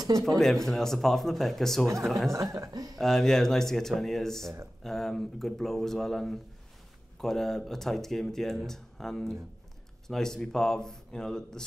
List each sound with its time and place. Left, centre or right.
0.4 s speech: centre
2.3 s speech: right
3.0 s a man's voice: centre